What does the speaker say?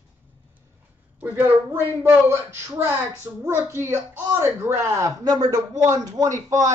We've got a Rainbow Tracks rookie autograph, number to 125.